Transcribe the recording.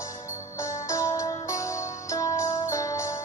(no speech)